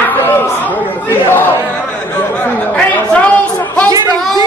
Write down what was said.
Ain't Jones supposed to own?